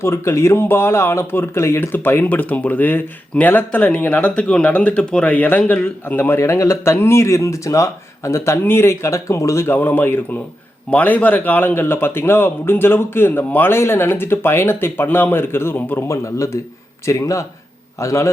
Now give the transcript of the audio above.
பொருட்கள், இரும்பால் ஆன பொருட்களை எடுத்து பயன்படுத்தும் பொழுது நிலத்தில் நீங்கள் நடந்துட்டு போகிற இடங்கள், அந்த மாதிரி இடங்கள்ல தண்ணீர் இருந்துச்சுன்னா அந்த தண்ணீரை கடக்கும் பொழுது கவனமாக இருக்கணும். மழை வர காலங்களில் பார்த்தீங்கன்னா முடிஞ்சளவுக்கு இந்த மழையில் நனைஞ்சிட்டு பயணத்தை பண்ணாமல் இருக்கிறது ரொம்ப ரொம்ப நல்லது. சரிங்களா? அதனால்.